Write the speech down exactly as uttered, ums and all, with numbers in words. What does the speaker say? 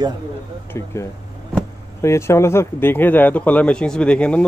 ठीक है। तो ये अच्छा मतलब सर देखे जाए तो कलर मैचिंग्स भी देखें ना।